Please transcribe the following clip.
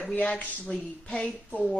We actually paid for.